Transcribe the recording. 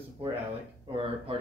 Support ALEC or are part